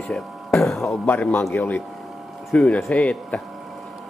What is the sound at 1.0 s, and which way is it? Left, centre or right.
Speech, left.